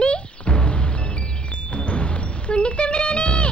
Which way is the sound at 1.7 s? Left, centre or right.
Left.